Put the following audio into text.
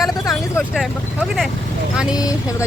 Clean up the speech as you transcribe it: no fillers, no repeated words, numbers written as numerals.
आलं तर चांगलीच गोष्ट आहे, हो की नाही? आणि हे बघा.